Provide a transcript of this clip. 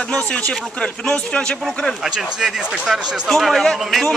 Nu se încep lucrările. Pe 19 încep lucrările. Agenția de Inspectare și Restaurare a Monumentelor.